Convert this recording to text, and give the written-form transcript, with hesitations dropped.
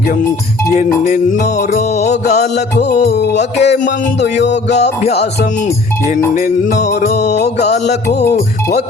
ఎన్నెన్నో రోగాలకు ఒకే మందు యోగాభ్యాసం, ఎన్నెన్నో రోగాలకు.